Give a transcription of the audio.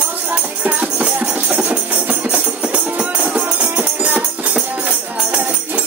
Obra de gracia,